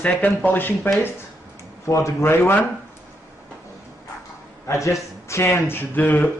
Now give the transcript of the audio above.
Second polishing paste for the gray one. I just change the